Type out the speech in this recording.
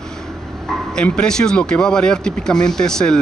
En precios lo que va a variar típicamente es el